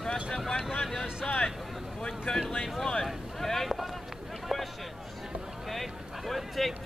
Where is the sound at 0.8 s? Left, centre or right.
Centre.